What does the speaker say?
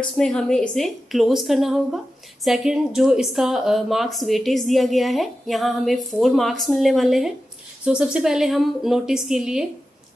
में हमें इसे क्लोज करना होगा। सेकंड, जो इसका मार्क्स वेटेज दिया गया है, यहाँ हमें 4 मार्क्स मिलने वाले हैं। सो सबसे पहले हम नोटिस के लिए